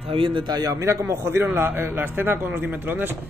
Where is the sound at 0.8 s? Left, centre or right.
Right.